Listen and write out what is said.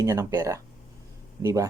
Niya ng pera. Di ba?